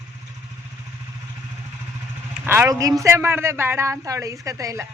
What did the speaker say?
ಅವಳಿಗೆ ಹಿಂಸೆ ಮಾಡ್ದೆ ಬೇಡ ಅಂತ ಅವಳು ಈಸ್ಕೊತಾ ಇಲ್ಲ.